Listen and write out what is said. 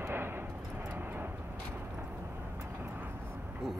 Ooh,